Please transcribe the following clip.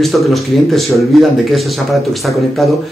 Visto que los clientes se olvidan de qué es ese aparato que está conectado.